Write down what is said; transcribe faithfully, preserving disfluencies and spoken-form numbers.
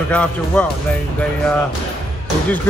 Look after it well. They they uh, they're just good.